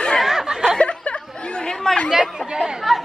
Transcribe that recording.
You hit my neck again.